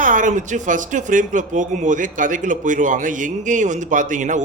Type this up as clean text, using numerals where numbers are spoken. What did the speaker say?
ஆரம்பிச்சு ஃபர்ஸ்ட் ஃப்ரேம்குள்ள போகும்போதே கதைக்குள்ள போயிடுவாங்க. எங்கேயும் வந்து பார்த்தீங்கன்னா.